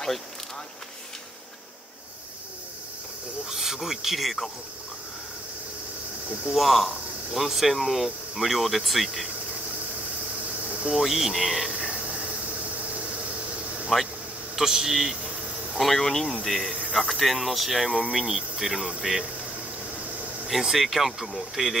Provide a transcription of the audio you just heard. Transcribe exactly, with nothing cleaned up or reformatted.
はい。お、すごい綺麗かも。ここは温泉も無料でついてる。ここいいね。毎年このよにんで楽天の試合も見に行ってるので、遠征キャンプも定例。